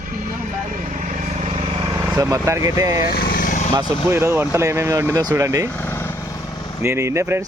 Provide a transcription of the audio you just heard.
So మొత్తానికైతే మా సుబ్బు ఈరోజు వంటలు ఏమేమి వండిందో చూడండి. నేను ఇన్నే ఫ్రెండ్స్.